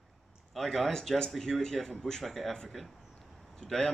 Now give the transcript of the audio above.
Hi guys, Jasper Hewitt here from Bushwakka Africa. Today I'm